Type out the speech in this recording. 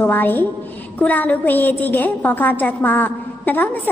ပါတယ်။ ကုလလူ့အခွင့်အရေးအကြီးအကဲ ဘော်ကာတက်မှ 2023